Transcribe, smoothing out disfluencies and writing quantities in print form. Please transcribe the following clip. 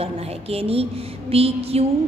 करना है कि यानी PQ।